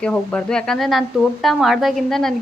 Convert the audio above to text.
ಹೋಗಬಾರ್ದು. ಯಾಕಂದರೆ ನಾನು ತೋಟ ಮಾಡಿದಾಗಿಂದ ನನಗೆ.